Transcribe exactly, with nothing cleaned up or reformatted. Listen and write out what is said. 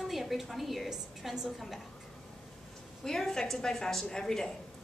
Every twenty years, trends will come back. We are affected by fashion every day.